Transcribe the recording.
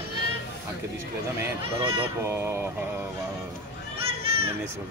Anche discretamente, però dopo l'ennesima.